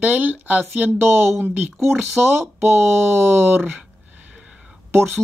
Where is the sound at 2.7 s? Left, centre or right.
Right.